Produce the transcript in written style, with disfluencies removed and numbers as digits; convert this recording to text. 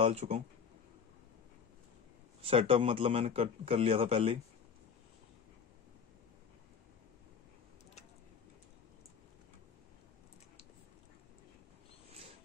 डाल चुका हूँ। सेटअप मतलब मैंने कर लिया था पहले ही।